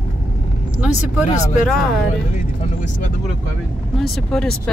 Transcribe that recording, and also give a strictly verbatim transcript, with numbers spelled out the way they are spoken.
Non si può Là, respirare. Guarda, vedi, fanno questo, guarda pure qua, vedi? Non si può respirare.